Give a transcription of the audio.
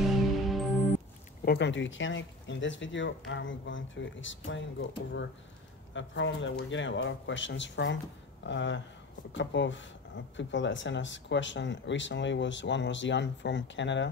Welcome to eCanic. In this video, I'm going to explain, go over a problem that we're getting a lot of questions from. A couple of people that sent us a question recently was Jan from Canada.